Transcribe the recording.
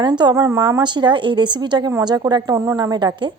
জানেন তো, আমার মা মাসিরা এই রেসিপিটাকে মজা করে একটা অন্য নামে ডাকে।